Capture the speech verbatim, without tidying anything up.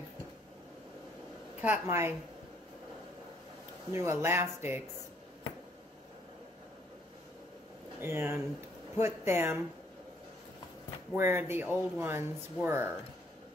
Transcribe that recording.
Cut my new elastics and put them where the old ones were.